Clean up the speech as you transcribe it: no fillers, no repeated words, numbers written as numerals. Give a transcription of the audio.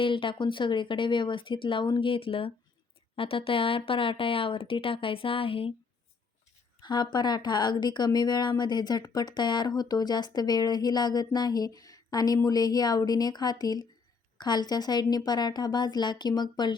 तेल टाकून सगळीकडे व्यवस्थित लावून घेतलं. आता तयार पराठा यावरती टाकायचा आहे. हा पराठा अगदी कमी वेळामध्ये झटपट तयार होतो, जास्त वेळही लागत नाही आणि मुलेही आवडीने खातील. खालच्या साईडने पराठा भाजला की मग पलटी.